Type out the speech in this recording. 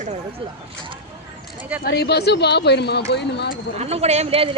మరి ఈ బస్సు బాగా పోయింది మా పోయింది మాకు. అన్నం కూడా ఏం లేదు.